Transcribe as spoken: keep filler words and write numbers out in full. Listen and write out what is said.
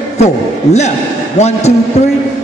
Four. Left. One, two, three.